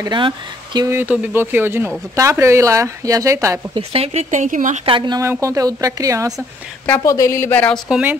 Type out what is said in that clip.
Que o YouTube bloqueou de novo, tá? Pra eu ir lá e ajeitar, porque sempre tem que marcar que não é um conteúdo pra criança, pra poder ele liberar os comentários.